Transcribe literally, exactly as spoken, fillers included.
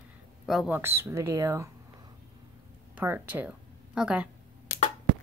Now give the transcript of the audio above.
Roblox video part two. Okay.